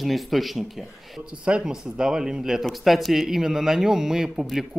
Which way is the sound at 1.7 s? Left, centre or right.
Centre.